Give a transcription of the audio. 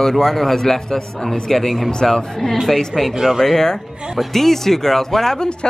Eduardo has left us and is getting himself face painted over here. But these two girls, what happened?